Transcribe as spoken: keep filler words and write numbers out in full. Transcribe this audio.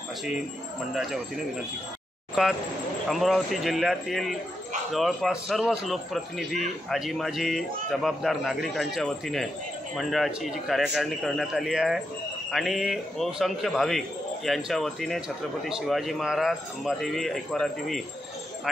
अशी मंडळाच्या वतीने विनंती करतो. अमरावती जिल्ह्यातील जवळपास सर्वच लोकप्रतिनिधी, आजी माजी जबाबदार नागरिकांच्या वतीने मंडळाची जी कार्यकारिणी करण्यात आली आहे आणि बहुसंख्य भाविक यांच्या वतीने छत्रपती शिवाजी महाराज, अंबादेवी, एकविरादेवी.